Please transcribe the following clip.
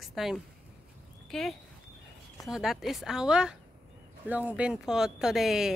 Time. Okay, so that is our long bean for today.